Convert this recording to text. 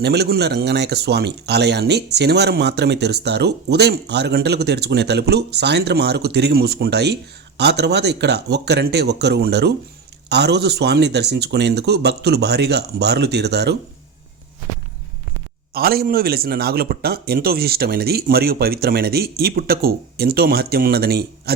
నెమలిగుండ్ల రంగనాయక స్వామి ఆలయాన్ని శనివారం మాత్రమే తెరుస్తారు. ఉదయం 6 గంటలకు తెరుచుకునే తలుపులు సాయంత్రం 6కు తిరిగి మూసుకుంటాయి. ఆ తర్వాత ఇక్కడ ఒక్కరంటే ఒక్కరు ఉండరు. ఆ రోజు స్వామిని దర్శించుకునేందుకు భక్తులు భారీగా బారులు తీరుతారు. ఆలయంలో వెలిసిన నాగుల పుట్ట ఎంతో విశిష్టమైనది మరియు పవిత్రమైనది. ఈ పుట్టకు ఎంతో మహత్యం ఉన్నదని.